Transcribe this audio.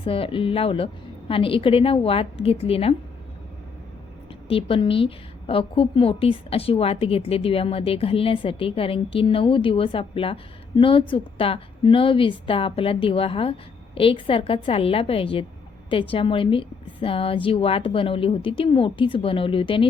लावलं. आणि इकडे ना वात घेतली ना, ती पण मी खूप मोठी अशी वात घेतली दिव्यामध्ये घालण्यासाठी, कारण की 9 दिवस आपला न चुकता न विझता आपला दिवा हा एकसारखा चालला पाहिजे. त्याच्यामुळे मी जी वात बनवली होती ती मोठीच बनवली होती. आणि